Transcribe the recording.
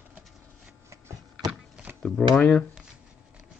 De Bruyne.